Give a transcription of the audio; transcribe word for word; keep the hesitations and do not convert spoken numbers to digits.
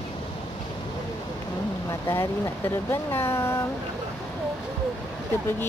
Hmm, matahari nak terbenam. Kita pergi.